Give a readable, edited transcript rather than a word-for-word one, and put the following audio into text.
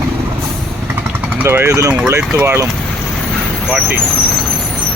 இந்த வயதிலும் உழைத்து வாழும் பாட்டி.